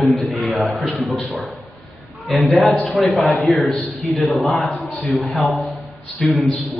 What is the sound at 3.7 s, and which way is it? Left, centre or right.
Speech, left.